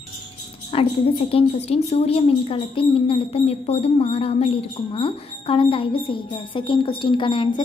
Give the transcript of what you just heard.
அடுத்தது second question, சூரிய மின்கலத்தின் மின்னழுத்தம் எப்போதும் மாறாமல் இருக்குமா? கலந்தாய்வு செய்க. Second கொஸ்டினுக்கான answer.